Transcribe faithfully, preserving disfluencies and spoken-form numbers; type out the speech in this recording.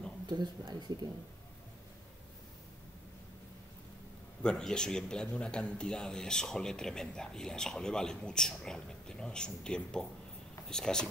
Entonces ahí sí que... Bueno, y eso, y empleando una cantidad de esjole tremenda, y la esjole vale mucho realmente, ¿no? Es un tiempo, es casi.